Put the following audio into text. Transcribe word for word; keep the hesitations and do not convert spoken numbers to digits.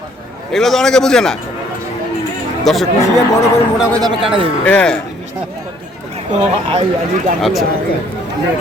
এগুলো তো অনেকে বুঝে না দর্শক। বড় করে মোটা করে তারপর কাটা যাবে। হ্যাঁ, আচ্ছা।